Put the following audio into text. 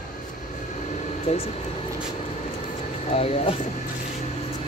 सही से आ गया।